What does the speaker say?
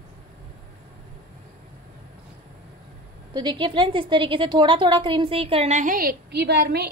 तो देखिए फ्रेंड्स, इस तरीके से थोड़ा थोड़ा क्रीम से ही करना है, एक ही बार में।